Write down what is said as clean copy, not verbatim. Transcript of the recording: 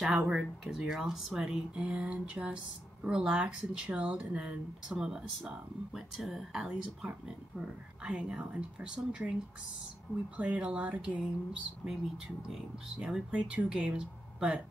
Showered because we were all sweaty and just relaxed and chilled, and then some of us went to Ali's apartment for a hangout and for some drinks. We played a lot of games, maybe two games. Yeah, we played two games, but